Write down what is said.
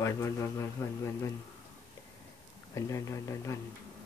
Run, run, run, run, run, run, run. Run, run, run, run, run.